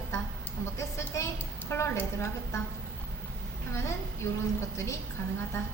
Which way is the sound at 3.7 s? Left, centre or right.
Left.